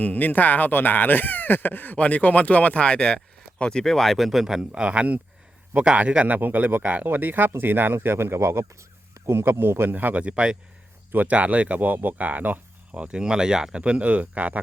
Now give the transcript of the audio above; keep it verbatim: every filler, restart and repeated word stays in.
นินทาเฮาต่อหน้าเลย วันนี้ก็มาทั่วมาทายแต่เขาสิไปไหว้เพิ่นเพิ่นผันเอ่อหัน บ่กล้าคือกันนะผมก็เลยบ่กล้าสวัสดีครับจังซี่นะลางเทื่อเพิ่นก็บอกกับ กลุ่มกับหมู่เพิ่นเฮาก็สิไป จวดจาดเลยก็บ่บ่กล้าเนาะเว้าถึงมารยาทกันเพิ่นเออกล้าทัก